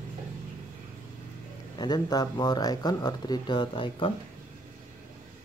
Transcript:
And then tap more icon or three dot icon.